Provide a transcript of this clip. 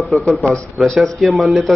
प्रकल्पास प्रशासकीय मान्यता.